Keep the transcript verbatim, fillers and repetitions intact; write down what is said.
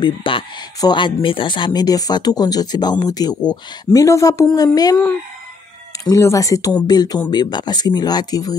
Ba. Fò admèt a sa, men defwa tou konn soti ba ou moute wo. Milova pou mwen menm, Milova se tonbe l tonbe ba, paske Milova te vre.